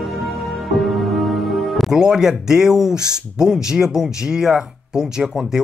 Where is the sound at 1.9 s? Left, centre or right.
Centre.